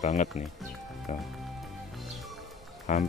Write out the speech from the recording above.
Banget nih. Tuh.